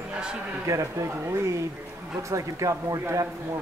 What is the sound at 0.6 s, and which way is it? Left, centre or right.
Speech, right.